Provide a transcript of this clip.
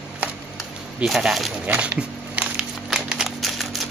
บีฮาดะอีกเหมือนกัน